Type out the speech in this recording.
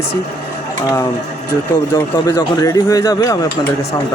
তবে যখন রেডি হয়ে যাবে আমি আপনাদেরকে সাউন্ডটা।